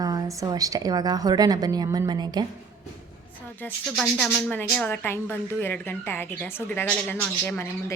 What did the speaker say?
So ಅಷ್ಟೇ, ಇವಾಗ ಹೊರಡೋಣ ಬನ್ನಿ ಅಮ್ಮನ ಮನೆಗೆ. ಸೊ ಜಸ್ಟ್ ಬಂದೆ ಅಮ್ಮನ ಮನೆಗೆ. ಇವಾಗ ಟೈಮ್ ಬಂದು 2 ಗಂಟೆ ಆಗಿದೆ. ಸೊ ಗಿಡಗಳೆಲ್ಲನೂ ಹಂಗೆ ಮನೆ ಮುಂದೆ.